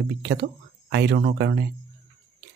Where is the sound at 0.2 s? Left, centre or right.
Right.